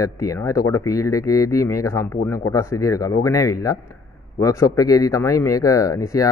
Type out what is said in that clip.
තියෙනවා. එතකොට ෆීල්ඩ් එකේදී මේක සම්පූර්ණ කොටස් විදිහට ගලවගෙන ඇවිල්ලා වර්ක්ෂොප් එකේදී තමයි මේක නිසි.